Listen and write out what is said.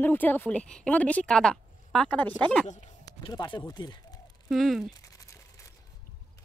উঠছে দেখো ফুলে, এর মধ্যে বেশি কাদা, পাক কাদা বেশি, তাই না? পাশে ভর্তি। হুম।